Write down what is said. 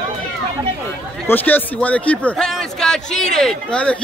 Coach Casey, what a keeper. Parents got cheated.